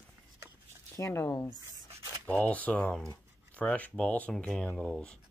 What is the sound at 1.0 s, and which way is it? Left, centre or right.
Speech, left.